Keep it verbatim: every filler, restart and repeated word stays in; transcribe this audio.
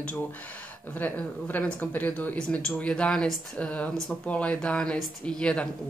U vremenskom periodu između jedanaest, odnosno pola jedanaest i jedan.